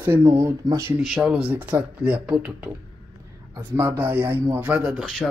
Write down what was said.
מאוד, מה שנשאר לו זה קצת לייפות אותו. אז מה הבעיה אם הוא עבד עד עכשיו?